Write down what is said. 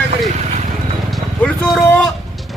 ಇದ್ದೀರಿ. Hulasuru.